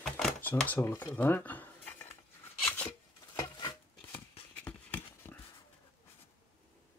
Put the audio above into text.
So let's have a look at that.